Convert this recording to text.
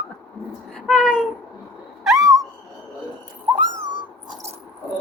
Hi.